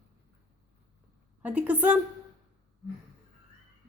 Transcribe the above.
Hadi kızım.